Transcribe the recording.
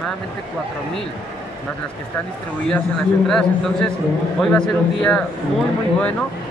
Aproximadamente 4,000, más las que están distribuidas en las entradas. Entonces, hoy va a ser un día muy, muy bueno.